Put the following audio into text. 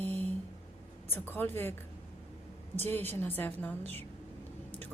I cokolwiek dzieje się na zewnątrz,